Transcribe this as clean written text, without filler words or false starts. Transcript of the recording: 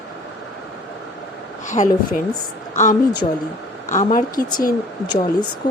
Hello friends, আমি জলি। আমার kitchen জলিস।